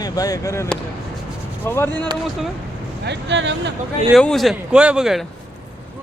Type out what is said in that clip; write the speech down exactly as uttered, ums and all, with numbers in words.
ભાઈએ કરેલી છે. સવારથી ના રમો છો તમે? એવું છે? કોઈ બગાડે?